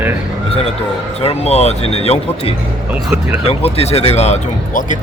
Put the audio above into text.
요새는 또 젊어지는 영포티 영포티라. 영포티 세대가 좀 왔기.